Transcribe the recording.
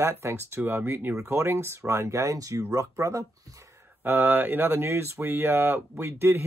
That thanks to Mutiny Recordings, Ryan Gaines, you rock, brother. In other news, we did